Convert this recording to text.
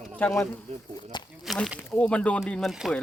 ช่างมัน เริ่มผุแล้วเนาะ มันโอ้มันโดนดินมันเปื่อย